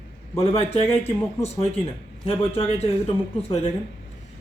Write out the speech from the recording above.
বলে ভাই চেগাই কি মখনুস হয় কি না? হ্যাঁ ভাই, চেগাই সেটা মখনুস হয়। দেখেন।